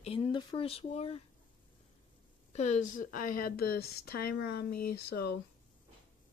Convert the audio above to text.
In the first war, because I had this timer on me, so.